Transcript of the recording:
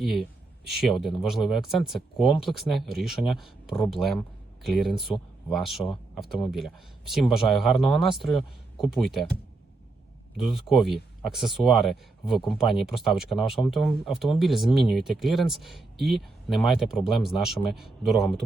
І ще один важливий акцент – це комплексне рішення проблем кліренсу вашого автомобіля. Всім бажаю гарного настрою. Купуйте додаткові аксесуари в компанії «Проставочка» на вашому автомобілі, змінюйте кліренс і не майте проблем з нашими дорогами.